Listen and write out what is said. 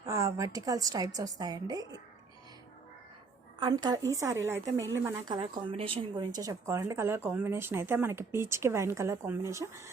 Vertical stripes వస్తాయండి. And ఈ శారీలో అయితే మెయిన్లీ మన కలర్ కాంబినేషన్ గురించి చెప్పుకోవాలంటే, కలర్ కాంబినేషన్ అయితే మనకి పీచ్కి wine colour combination.